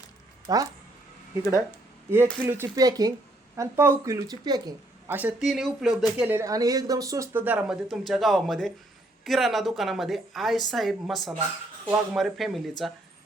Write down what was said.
हा, इकडं 1 किलोची पॅकिंग आणि पाव किलोची पॅकिंग अशा तिन्ही उपलब्ध केलेल्या आणि एकदम स्वस्त दरामध्ये तुमच्या गावामध्ये किराणा दुकानामध्ये आई साहेब मसाला वाघमारे फॅमिलीचा.